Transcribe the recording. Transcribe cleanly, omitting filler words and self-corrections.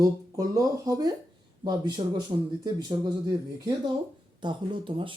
লোপ করলেও হবে, বা বিসর্গ সন্ধিতে বিসর্গ যদি রেখে দাও তাহলেও তোমার।